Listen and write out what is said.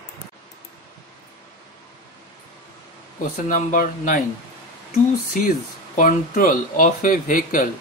Question number 9. To seize control of a vehicle.